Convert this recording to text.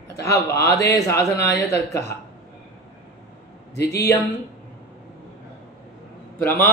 अतः वादे साधनाय तर्कः। द्वितीयं।